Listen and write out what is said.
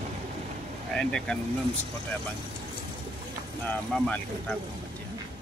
Aende kanunue msokoto ya bangi, na mama alikataa kumpatia.